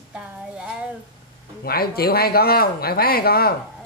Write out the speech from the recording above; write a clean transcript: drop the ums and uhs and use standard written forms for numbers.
Trời ơi. Ngoại chịu hai con không? Ngoại phá hai con không?